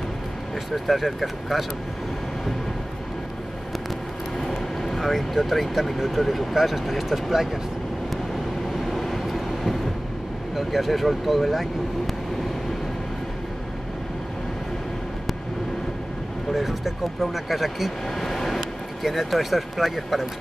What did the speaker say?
Esto está cerca de su casa. A 20 o 30 minutos de su casa están estas playas, donde hace sol todo el año. Por eso usted compra una casa aquí y tiene todas estas playas para usted.